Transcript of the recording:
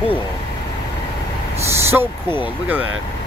Cool. So cool. Look at that.